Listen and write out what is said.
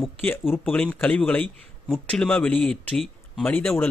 முக்கிய உறுப்புகளின் கழிவுகளை முற்றிலுமாக வெளியேற்றி மனித உடல்.